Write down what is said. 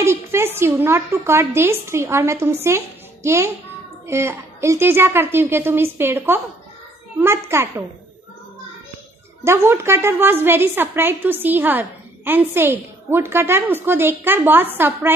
Request you not to cut this tree, और मैं तुमसे ये इल्तिजा करती हूँ कि तुम इस पेड़ को मत काटो। The wood cutter was very surprised to see her and said, wood cutter उसको देखकर बहुत सरप्राइज।